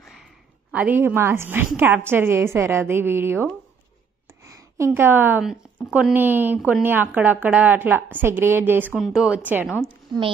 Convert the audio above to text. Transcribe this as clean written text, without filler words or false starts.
అది మా husband capture చేశారు అది వీడియో. ఇంకా కొన్ని కొన్ని అక్కడక్కడ అట్లా సెగ్రిగేట్ చేసుకుంటూ వచ్చాను.